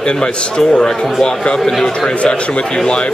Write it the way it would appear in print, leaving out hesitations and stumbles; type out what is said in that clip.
In my store, I can walk up and do a transaction with you live.